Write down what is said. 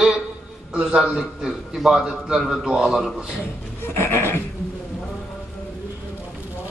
Özelliktir ibadetler ve dualarımız.